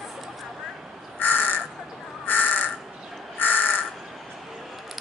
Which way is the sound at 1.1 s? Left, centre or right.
Left.